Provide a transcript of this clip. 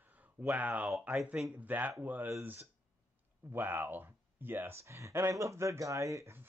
Wow, I think that was wow. Yes. And I love the guy.